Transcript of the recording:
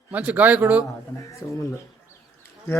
మంచి గాయకుడు.